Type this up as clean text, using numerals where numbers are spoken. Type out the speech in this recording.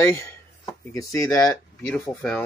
You can see that beautiful film.